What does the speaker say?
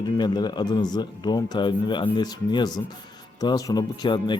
Yerlere adınızı, doğum tarihini ve anne ismini yazın. Daha sonra bu kağıdın